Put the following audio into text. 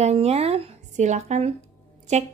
Harganya silakan cek.